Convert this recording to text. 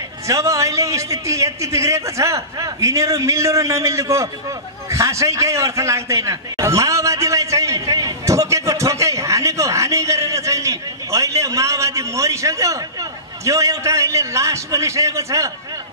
जब अहिले स्थिति यति बिग्रेको छ, यिनीहरू मिल्नु र नमिल्नुको खासै केही अर्थ लाग्दैन। माओवादीलाई चाहिँ ठोकेको ठोकै, हानेको हानै गरेर चाहिँ नि अहिले माओवादी मरिसक्यो। त्यो एउटा अहिले लास बनिसकेको छ।